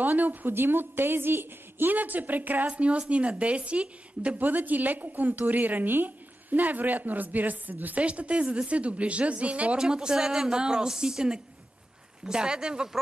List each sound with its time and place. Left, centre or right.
0.0 s speech: right
0.5 s a woman's voice: right
2.7 s speech: right
4.4 s a woman's voice: right
8.0 s speech: right
9.8 s speech: centre